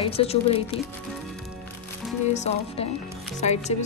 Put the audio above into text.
Side से चुभ रही थी, ये सॉफ्ट है, साइड से भी।